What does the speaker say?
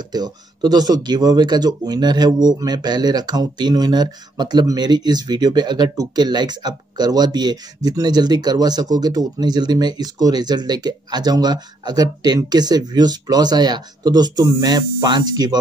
सकते हो। तो दोस्तों गिव अवे का जो विनर है वो मैं पहले रखा हूँ 3 विनर, मतलब मेरी इस वीडियो पे अगर 2K likes आप करवा दिए, जितने जल्दी करवा सकोगे तो उतनी जल्दी मैं इसको रिजल्ट लेके आ जाऊंगा। अगर 10K से व्यूज प्लस आया तो दोस्तों मैं 5 गिव।